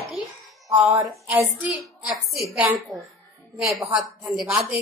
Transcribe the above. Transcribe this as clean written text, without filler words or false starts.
और HDFC bank को मैं बहुत धन्यवाद।